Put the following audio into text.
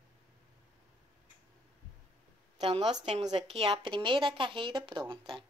Então, nós temos aqui a primeira carreira pronta.